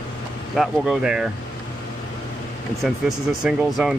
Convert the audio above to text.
That will go there. And since this is a single zone